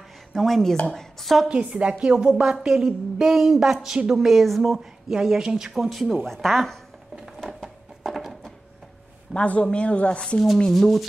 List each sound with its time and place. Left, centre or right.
0.3 s speech: centre
1.5 s a woman's voice: right; by 4.8 s centre
5.1 s a woman's voice: centre
5.9 s speech: centre
7.3 s a sound: centre
9.3 s speech: left
10.7 s speech: centre